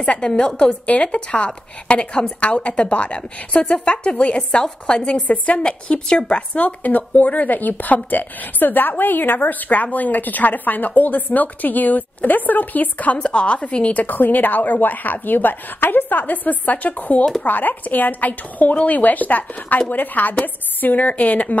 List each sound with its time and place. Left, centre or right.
0.0 s a woman's voice: left
0.3 s a woman's voice: centre
6.6 s a woman's voice: left
13.2 s a woman's voice: left
13.9 s a woman's voice: left